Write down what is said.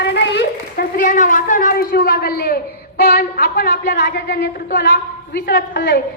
नाही तर स्त्रियांना वाचवणारे शिवबा गल्ले. पण आपण आपल्या राजाच्या नेतृत्वाला विसरत चाललंय.